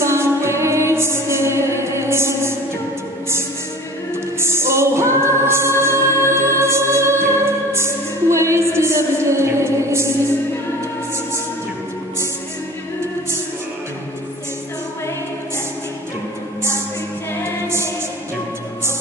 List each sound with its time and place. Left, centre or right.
0.0 s music: right
4.4 s music: right
17.6 s music: right